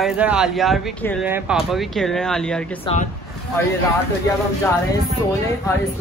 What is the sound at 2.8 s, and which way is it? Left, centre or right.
Speech, centre.